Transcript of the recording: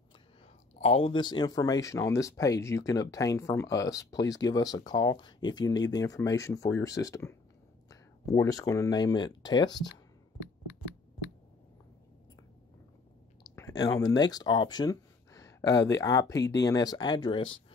All of this information on this page you can obtain from us. Please give us a call if you need the information for your system. We're just going to name it Test. And on the next option, the IPDNS address.